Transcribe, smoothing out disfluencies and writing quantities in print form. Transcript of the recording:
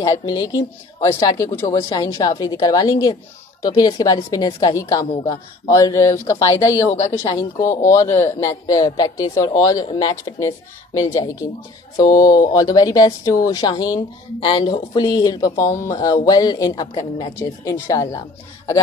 Help मिलेगी और start के कुछ ओवर्स शाहीन शाह अफरीदी करवा लेंगे, तो फिर इसके बाद स्पिनर्स का ही काम होगा और उसका फ़ायदा ये होगा कि शाहीन को और मैच प्रैक्टिस और मैच फिटनेस मिल जाएगी। So all the very best to Shaheen and hopefully he will perform well in upcoming matches, इंशाअल्लाह। अगर।